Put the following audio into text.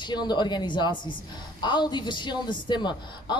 Verschillende organisaties, al die verschillende stemmen, al